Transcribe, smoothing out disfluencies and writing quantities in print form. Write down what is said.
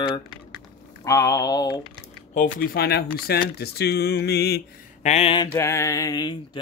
I'll hopefully find out who sent this to me and thank